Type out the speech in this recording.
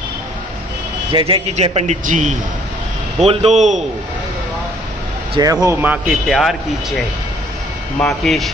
जय जय की जय पंडित जी, बोल दो जय हो माँ के प्यार की जय, माँ के।